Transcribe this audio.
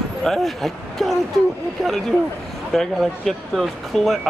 I gotta do what I gotta do. I gotta get those clips.